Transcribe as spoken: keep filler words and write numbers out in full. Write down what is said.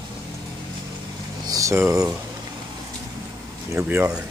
So here we are.